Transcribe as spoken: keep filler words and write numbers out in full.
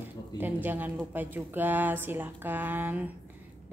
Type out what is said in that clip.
Dan jangan lupa juga silahkan.